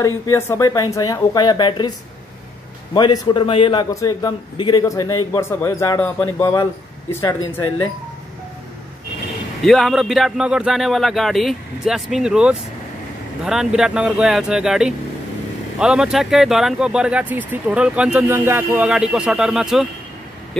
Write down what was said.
UPS सबै पाइन्छ यहाँ। ओकाया ब्याट्रिज मैले स्कुटरमा यही लगाएको छु, एकदम बिग्रेको छैन, एक वर्ष भयो, जाडोमा पनि बवाल स्टार्ट दिन्छ यसले। यो हाम्रो विराटनगर जानेवाला गाडी ज्यास्मिन रोज धरान विराटनगर गइहाल्छ यो गाडी। अब म ठ्याक्कै धरानको बरगाछी स्थित होटल कञ्चनजङ्घाको अगाडिको सटरमा छु।